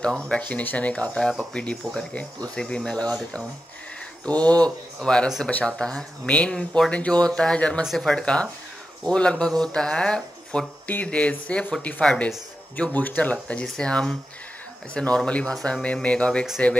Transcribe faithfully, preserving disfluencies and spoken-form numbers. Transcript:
हूँ। वैक्सीनेशन एक आता है पप्पी डिपो करके, तो उसे भी मैं लगा देता हूँ, तो वो वायरस से बचाता है। मेन इंपॉर्टेंट जो होता है जर्मन शेफर्ड का, वो लगभग होता है फोर्टी डेज से forty five days जो बूस्टर लगता है, जिसे हम ऐसे नॉर्मली भाषा में मेगावेक्स।